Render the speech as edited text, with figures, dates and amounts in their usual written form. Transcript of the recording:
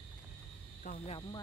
Còn rộng.